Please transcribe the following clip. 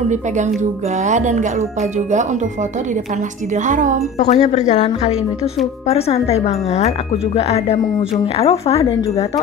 Dipegang juga dan gak lupa juga untuk foto di depan Masjidil Haram. Pokoknya perjalanan kali ini tuh super santai banget. Aku juga ada mengunjungi Arafah dan juga